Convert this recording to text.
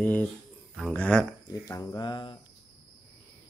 Ini tangga. Ini tangga.